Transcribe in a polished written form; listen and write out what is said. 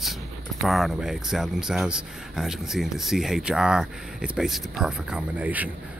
Far and away excelled themselves, and as you can see in the CHR, it's basically the perfect combination.